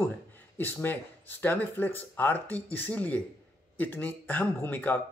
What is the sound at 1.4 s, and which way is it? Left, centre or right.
Speech, left.